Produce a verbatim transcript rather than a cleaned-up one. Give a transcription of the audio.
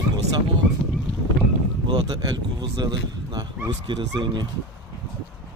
Такого самого Влада Ельку возили на вузькій резині.